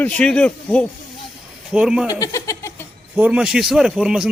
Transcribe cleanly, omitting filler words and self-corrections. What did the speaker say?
Şeyde forma şeysi var ya, formasını.